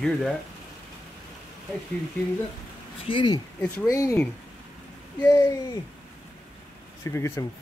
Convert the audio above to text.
Hear that? Hey, Skeety Kitty, look. Skeety, it's raining. Yay! See if we can get some